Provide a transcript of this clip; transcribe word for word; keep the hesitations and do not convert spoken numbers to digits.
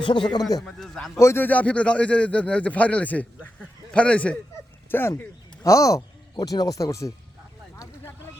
ছোট ছোট কারণ ওই যে ওই যে আফিফ, এই যে এই যে ফাইনাল এসে ফাইনাল এসে চান, হ্যাঁ, কঠিন অবস্থা করছি।